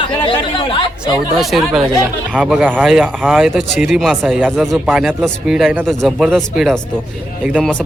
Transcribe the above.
1400 रुपयाला गेला. हा बघा, हा आहे तो चिरी मासा आहे. याचा जो पाण्यातला स्पीड आहे ना, तो जबरदस्त स्पीड असतो एकदम असं.